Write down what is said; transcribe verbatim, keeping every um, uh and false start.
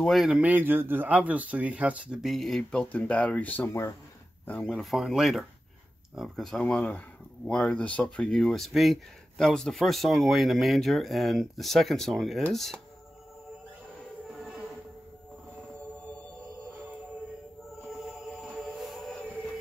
Away in a Manger, there obviously has to be a built-in battery somewhere that I'm gonna find later, uh, because I wanna wire this up for U S B. That was the first song, Away in a Manger, and the second song is...